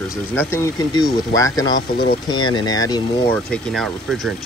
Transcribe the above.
There's nothing you can do with whacking off a little can and adding more, taking out refrigerant.